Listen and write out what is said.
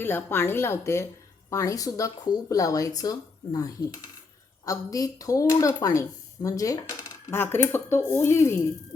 पाणी लावते. पाणीसुद्धा खूप लावायचं नाही, अगदी थोडं पाणी, म्हणजे भाकरी फक्त ओली होईल.